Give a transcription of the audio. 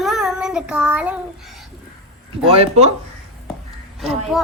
കാലം പോയപ്പോ.